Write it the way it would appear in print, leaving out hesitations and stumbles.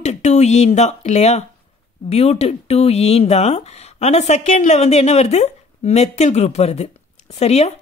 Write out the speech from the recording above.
2 ஈன் தான் இல்லையா? பியூட் 2 ஈன் தான். ஆனால் செகண்டில் வந்து என்ன வருது? மெத்தில் குரூப் வருது. சரியா?